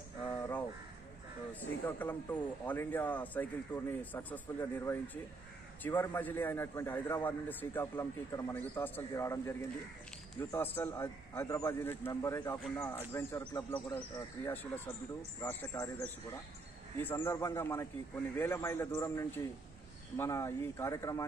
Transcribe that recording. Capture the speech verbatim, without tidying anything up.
ఆ, రావు ఆ, Srikakulam to all India cycle టూర్ని సక్సెస్ఫుల్గా నిర్వహించి చివరి మజిలీ అయినటువంటి హైదరాబాద్ నుండి శ్రీకాకుళంకి ఇక్కడ మన యూత్ హాస్టల్కి రావడం జరిగింది. Youth hostel high- Hyderabad unit మెంబరే కాకుండా అడ్వెంచర్ క్లబ్లో కూడా ఆ, క్రియాశీల సభ్యుడు, రాష్ట్ర కార్యదర్శి కూడా. ఈ సందర్భంగా మనకి కొన్ని వేల మైళ్ళ దూరం నుంచి మన ఈ కార్యక్రమాన్ని.